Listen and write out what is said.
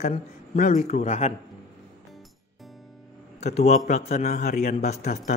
Melalui kelurahan. Ketua Pelaksana Harian Baznas.